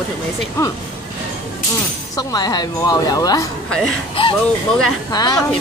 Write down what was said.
調味先。嗯，粟米係冇牛油嘅。係啊，冇嘅，不過甜。